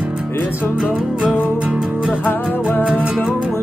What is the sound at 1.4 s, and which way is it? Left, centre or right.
Music, right.